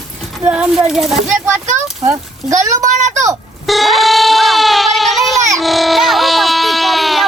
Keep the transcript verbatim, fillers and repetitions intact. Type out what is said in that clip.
અંદર જતા. એક વાત કહું, ગલ્લો બાણ હતો. હા, નહીં લાયા. લે, હું મસ્તી કરી.